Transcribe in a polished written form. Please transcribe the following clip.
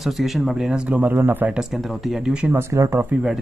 Association membranous glomerulonephritis के अंदर होती है। Duchenne muscular atrophy.